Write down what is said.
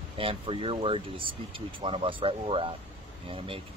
And for your word to just speak to each one of us right where we're at and make